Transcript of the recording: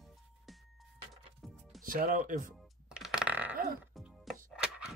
Shout out if.